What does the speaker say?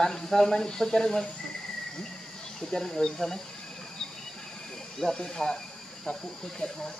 បានសិលមិញធ្វើចិត្តមិនធ្វើចិត្តមិនសិលមិញលើពេលថាពួកធ្វើចិត្តថា។